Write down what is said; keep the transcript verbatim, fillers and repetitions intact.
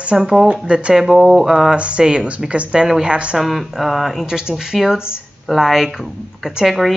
Example, the table uh, sales, because then we have some uh, interesting fields like category.